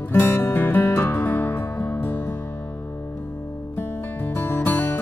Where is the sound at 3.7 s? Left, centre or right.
Left.